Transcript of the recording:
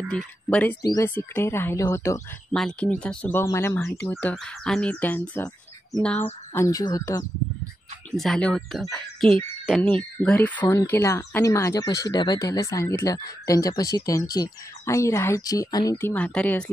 बरेच दिवस इकडे राहिलो होतो. मालकिणीचा स्वभाव मला माहिती होतं आणि त्यांचं नाव अंजू होतं. झालं होतं की त्यांनी घरी फोन केला आणि माझ्यापाशी डबा द्यायला सांगितलं. त्यांच्यापाशी त्यांची आई राहायची आणि ती म्हातारी असली.